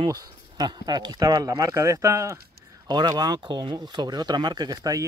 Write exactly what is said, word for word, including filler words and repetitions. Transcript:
Vamos, ah, aquí estaba la marca de esta. Ahora vamos con, sobre otra marca que está ahí.